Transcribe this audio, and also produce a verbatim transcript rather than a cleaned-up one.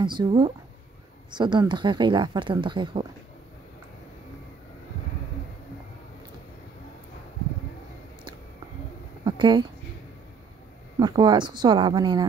Sugo soddon daqiiqo ilaa afartan daqiiqo. Okay, marka waa isku soo laabaneynaa.